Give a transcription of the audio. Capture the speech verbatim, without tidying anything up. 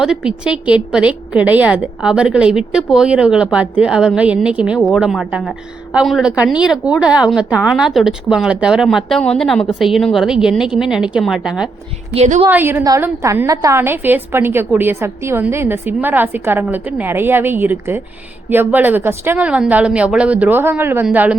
பிச்சை கேட்பதே கிடையாது. அவர்களை விட்டு போகிறவர்களை பார்த்து அவங்க என்றைக்குமே ஓட மாட்டாங்க. அவங்களோட கண்ணீரை கூட அவங்க தானாக தொடச்சிக்குவாங்களே தவிர மற்றவங்க வந்து நமக்கு செய்யணுங்கிறத என்றைக்குமே நினைக்க மாட்டாங்க. எதுவாக இருந்தாலும் தன்னைத்தானே ஃபேஸ் பண்ணிக்கக்கூடிய சக்தி வந்து இந்த சிம்ம ராசிக்காரங்களுக்கு நிறையாவே இருக்குது. எவ்வளவு கஷ்டங்கள் வந்தாலும், எவ்வளவு துரோகங்கள் வந்தாலும்.